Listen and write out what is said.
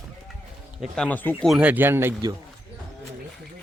એક આમાં સુકૂન હે, ધ્યાન રાખજો.